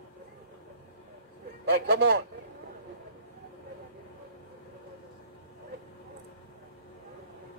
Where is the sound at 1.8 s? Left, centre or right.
Right.